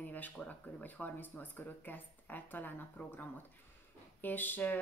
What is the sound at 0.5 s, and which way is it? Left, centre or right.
Speech, left.